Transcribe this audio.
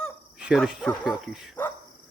Sierściuch jakiś.